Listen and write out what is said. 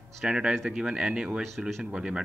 Standardize the given NaOH solution volumetrically.